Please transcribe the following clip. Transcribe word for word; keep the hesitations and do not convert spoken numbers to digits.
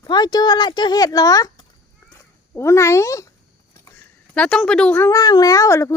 พลอยเจอละเจอเห็ดเหรอ โอ้ไหน เราต้องไปดูข้างล่างแล้ว